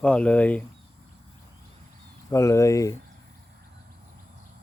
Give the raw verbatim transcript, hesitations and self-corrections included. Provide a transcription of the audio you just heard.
ก็เลย ก็เลย